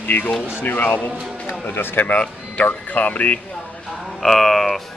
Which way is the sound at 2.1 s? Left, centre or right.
Left.